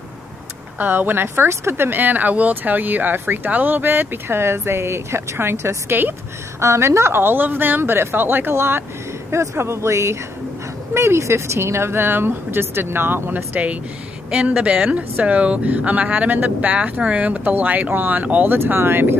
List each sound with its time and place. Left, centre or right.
0.7 s speech: right